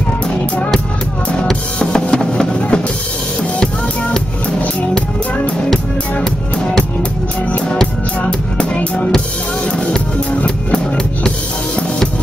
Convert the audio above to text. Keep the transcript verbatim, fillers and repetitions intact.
你的好。一起扭扭扭扭扭，可以满街撒娇，还有喵喵喵喵，我的心。